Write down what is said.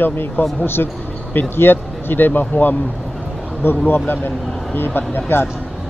ຈົ້າມີຄວາມຮູ້ສຶກເປັນກຽດທີ່ໄດ້ມາຮ່ວມເບິ່ງລວມແລ້ວແມ່ນມີບັນຍາກາດ.